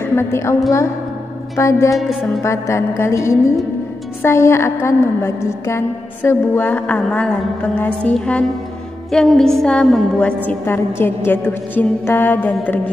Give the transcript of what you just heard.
Rahmati Allah, pada kesempatan kali ini saya akan membagikan sebuah amalan pengasihan yang bisa membuat si target jatuh cinta dan tergila.